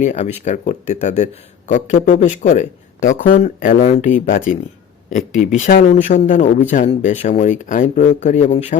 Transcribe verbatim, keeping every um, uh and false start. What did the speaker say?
আবিষ্কার করতে তাদের কক্ষে প্রবেশ করে, তখন অ্যালার্মটি বাজেনি। একটি বিশাল অনুসন্ধান অভিযান বেসামরিক আইন প্রয়োগকারী এবং।